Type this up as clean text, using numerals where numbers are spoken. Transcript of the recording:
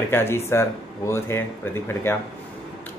खड़का जी sir वो थे प्रदीप खड़का।